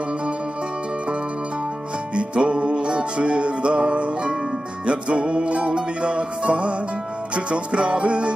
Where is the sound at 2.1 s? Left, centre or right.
Right.